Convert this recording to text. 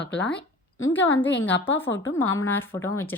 பார்க்கலாம். இங்கே வந்து எங்கள் அப்பா ஃபோட்டோ, மாமனார் ஃபோட்டோவும் வச்சுருக்காங்க.